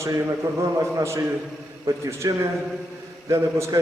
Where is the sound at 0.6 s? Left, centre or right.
Right.